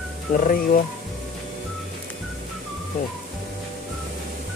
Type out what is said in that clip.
Ngeri gua. Tuh.